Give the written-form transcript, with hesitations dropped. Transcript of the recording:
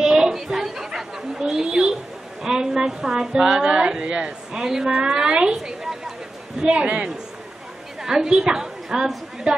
Me and my father, Father, yes. And my friend Friends. Ankita.